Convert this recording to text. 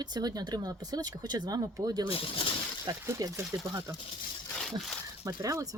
Сьогодні отримала посилочку, хочу з вами поділитися. Так, тут, як завжди, багато матеріалу.